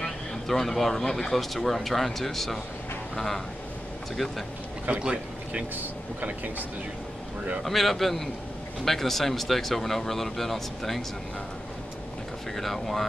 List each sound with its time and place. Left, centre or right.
0.5 s speech: centre
5.0 s speech: right
7.6 s speech: centre
12.5 s speech: centre